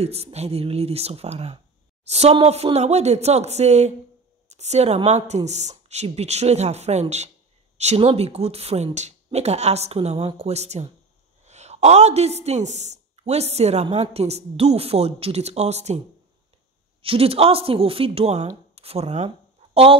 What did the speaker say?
Na dey really dey suffer am. Some of una wey dey talk say Sarah Martins, she betrayed her friend, she no be good friend. Make I ask una one question. All these things wey Sarah Martins do for Judith Austin, Judith Austin go fit do am for am? Or